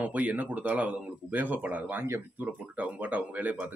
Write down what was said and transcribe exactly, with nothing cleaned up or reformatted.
போய் என்ன கொடுத்தாலும் அது அவங்களுக்கு உபயோகப்படாது. வாங்கி அப்படி தூர போட்டுட்டு அவங்க பாட்டு அவங்க வேலையை பார்த்து.